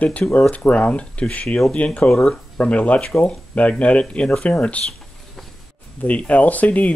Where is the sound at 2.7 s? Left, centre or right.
Left.